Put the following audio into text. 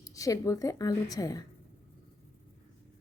Shade বলতে আলো ছায়া।